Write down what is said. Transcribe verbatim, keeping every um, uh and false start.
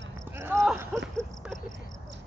Oh!